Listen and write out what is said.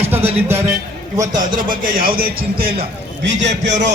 ಕಷ್ಟದಲ್ಲಿದ್ದಾರೆ. ಇವತ್ತು ಅದರ ಬಗ್ಗೆ ಯಾವುದೇ ಚಿಂತೆ ಇಲ್ಲ. ಬಿಜೆಪಿಯವರು.